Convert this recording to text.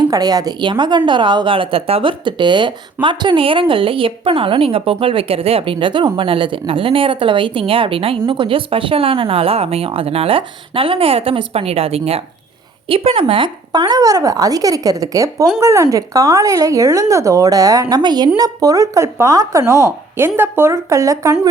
கிடையாது. யமகண்ட ராகுகாலத்தை தவிர்த்துட்டு மற்ற நேரங்களில் எப்போனாலும் நீங்கள் பொங்கல் வைக்கிறது அப்படின்றது ரொம்ப நல்லது. நல்ல நேரத்தில் வைத்தீங்க அப்படின்னா இன்னும் கொஞ்சம் ஸ்பெஷலான நாளாக அமையும். அதனால் நல்ல நேரத்தை மிஸ் பண்ணிடாதீங்க. இப்போ நம்ம பண வரவை அதிகரிக்கிறதுக்கு பொங்கல் அன்று காலையில் எழுந்ததோட நம்ம என்ன பொருட்கள் பார்க்கணும், எந்த பொருட்களில் கண்